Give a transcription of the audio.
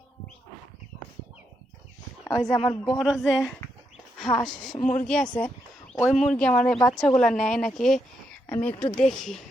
ওই যে আমার বড় যে হাঁস মুরগি আছে, ওই মুরগি আমার এই বাচ্চাগুলো নেয় নাকি আমি একটু দেখি।